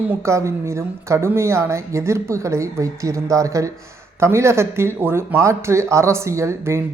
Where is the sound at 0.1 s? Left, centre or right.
Right.